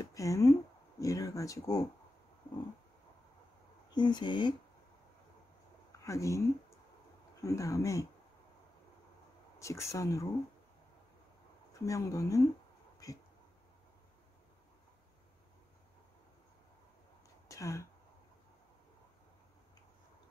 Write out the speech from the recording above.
펜 얘를 가지고 흰색 확인 한 다음에 직선으로 투명도는 100. 자,